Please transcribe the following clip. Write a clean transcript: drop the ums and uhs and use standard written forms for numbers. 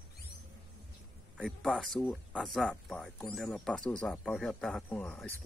Aí passou a zapar. Quando ela passou a zapar, eu já estava com a